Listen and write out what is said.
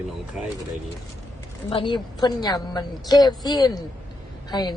หนองคายก็ได้ดี บัดนี้เพิ่นยำมัน KFC ให้